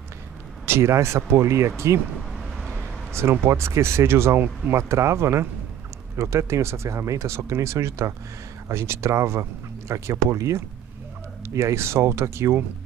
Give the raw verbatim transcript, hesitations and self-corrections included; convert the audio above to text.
Tirar essa polia aqui, você não pode esquecer de usar um, uma trava, né? Eu até tenho essa ferramenta, só que eu nem sei onde tá. A gente trava aqui a polia e aí solta aqui o,